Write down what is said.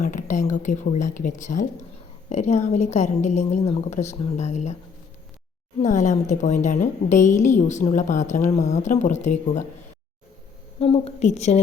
Water ടാങ്കൊക്കെ ഫുള്ളാക്കി വെച്ചാൽ രാവിലെ കറണ്ടില്ലെങ്കിൽ നമുക്ക് പ്രശ്നമുണ്ടാകില്ല. നാലാമത്തെ പോയിന്റാണ് ഡെയിലി യൂസിനുള്ള പാത്രങ്ങൾ മാത്രം പുറത്ത് വെക്കുക. നമുക്ക് കിച്ചണിൽ.